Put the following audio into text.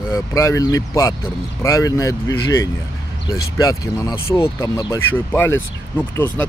Правильный паттерн, правильное движение. То есть пятки на носок, там на большой палец. Ну, кто знаком.